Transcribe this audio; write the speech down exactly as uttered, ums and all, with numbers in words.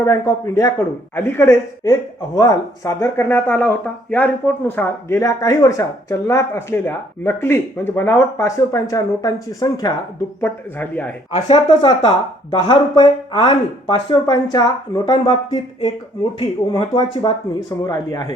Bank of इंडियाकडून अलीकडेच एक अहवाल सादर करण्यात आला होता. या रिपोर्टनुसार गेल्या काही वर्षात चलनात असलेल्या नकली म्हणजे बनावट पाचशे रुपयांच्या नोटांची संख्या दुप्पट झाली आहे. अशातच आता दहा रुपये आणि पाचशे रुपयांच्या नोटांबाबतीत एक मोठी व महत्वाची बातमी समोर आली आहे.